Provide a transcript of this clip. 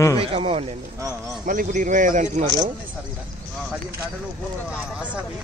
20 కమ్మ ఉండండి, మళ్ళీ ఇప్పుడు 25 అంటున్నారు. 15 కాటలు.